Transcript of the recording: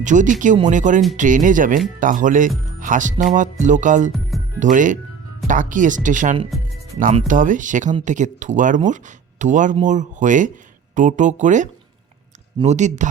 যদি কেউ মনে করেন ট্রেনে যাবেন, তাহলে হাসনাবাদ লোকাল ধরে টাকি স্টেশন নামতে হবে। সেখান থেকে থুবার মোড় হয়ে টোটো করে নদীর ধার।